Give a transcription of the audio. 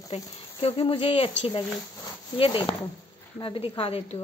पे, क्योंकि मुझे ये अच्छी लगी। ये देखो, मैं भी दिखा देती हूँ।